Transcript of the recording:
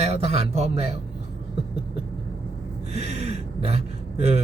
แล้วทหารพร้อมแล้ว นะ